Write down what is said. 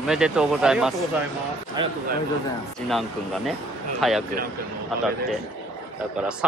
おめでとうございます。ありがとうございます。ありがとうございます。次男くんがね、早く当たって、だから。